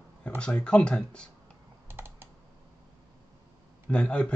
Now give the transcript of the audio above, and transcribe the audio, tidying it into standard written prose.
It will say contents. And then open.